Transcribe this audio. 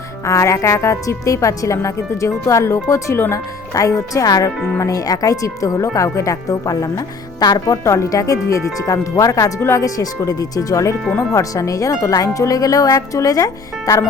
আর একা একা চিপতেই পারছিলাম না, কিন্তু যেহেতু আর লোকও ছিল না তাই হচ্ছে আর মানে একাই চিপতে হলো, কাউকে ডাকতেও পারলাম না। তারপর ট্রলিটাকে ধুয়ে দিচ্ছি, কারণ ধোয়ার কাজগুলো আগে শেষ করে দিচ্ছি। জলের কোনো ভরসা নেই জানো তো, লাইন চলে গেলেও এক চলে যায়, তার।